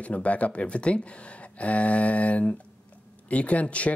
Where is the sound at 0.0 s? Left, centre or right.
Left.